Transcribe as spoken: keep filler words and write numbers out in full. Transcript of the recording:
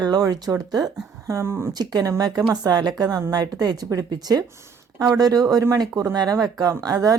വെള്ളം ഒഴിച്ചു കൊടുത്ത് ചിക്കനുമ്മയൊക്കെ മസാലയൊക്കെ നന്നായിട്ട് തേച്ച് പിടിപ്പിച്ച് അവിടെ ഒരു ഒരു മണിക്കൂർ നേരം വെക്കാം. അത്.